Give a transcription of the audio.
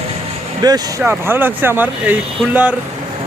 বেশ ভালো লাগছে আমার এই খুলনার।